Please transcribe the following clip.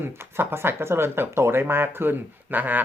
สรรพสัตว์ก็เจริญเติบโตได้มากขึ้นนะฮะ